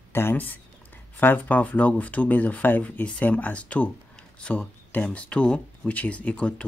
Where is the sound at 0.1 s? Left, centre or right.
Left.